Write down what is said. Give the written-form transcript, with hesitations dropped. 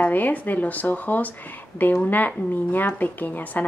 Través de los ojos de una niña pequeña.